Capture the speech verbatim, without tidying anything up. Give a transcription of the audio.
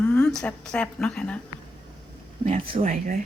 มแซ่บๆเนาะค่ะเนาะ เนี่ยสวยเลย